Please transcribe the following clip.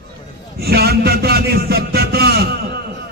शांतता आणि स्तब्धता.